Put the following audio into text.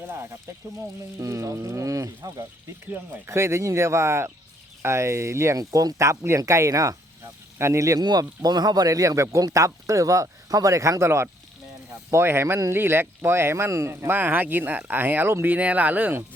วลาครับจักชั่วโมงหนึงหรือ2 ชั่วโมงสี่เท่ากับติดเครื่องไว้ครับ เคยได้ยินแต่ว่าไอ้เลี้ยงกรงตับเลี้ยงไก่เนาะ ครับ อันนี้เลี้ยงงัวบ่เฮาบ่ได้เลี้ยงแบบกรงตับก็เลยว่าเฮาบ่ได้ขังตลอด แม่นครับ ปล่อยให้มัน relax ปล่อยให้มันมาหากินอ่ะให้อารมณ์ดีแน่ล่าเรื่อง